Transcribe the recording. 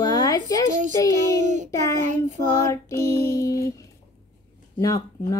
Are just in time for tea. Knock, knock.